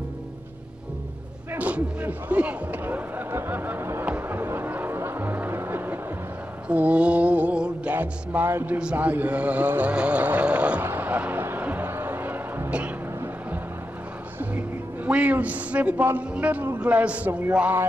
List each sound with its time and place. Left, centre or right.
1.5 s speech: centre
4.0 s music: right
6.7 s mantra: centre
7.9 s speech: right
8.7 s speech: centre
10.9 s music: right
15.0 s speech: centre
16.8 s mantra: centre